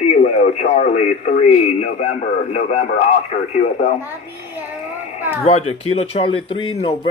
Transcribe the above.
Kilo Charlie 3, November, November, Oscar, QSL. Roger, Kilo Charlie 3, November.